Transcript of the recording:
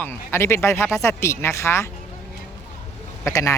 อันนี้เป็นใบพัดพลาสติกนะคะ แล้วก็นา